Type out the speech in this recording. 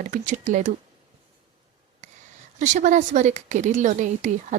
కనిపించట్లేదు. వృషభ రాశి వారి యొక్క కెరీర్లోనే ఇది.